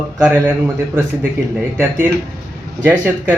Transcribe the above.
कार्यालयांमध्ये प्रसिद्ध केलेली आहे. त्यातील ज्या शेतकऱ्या